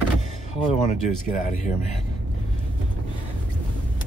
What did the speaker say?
All I want to do is get out of here, man.